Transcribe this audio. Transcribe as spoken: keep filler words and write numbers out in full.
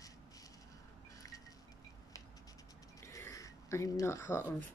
I'm not hot on